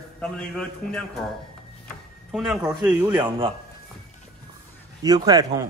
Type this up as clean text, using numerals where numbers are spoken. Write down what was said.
咱们的一个充电口，充电口是有两个，一个快充。